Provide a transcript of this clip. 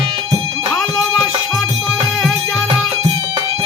ভালোবাসা করে যারা।